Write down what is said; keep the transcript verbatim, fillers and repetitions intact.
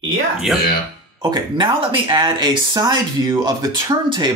Yes. Yep. Yeah. Okay, now let me add a side view of the turntable.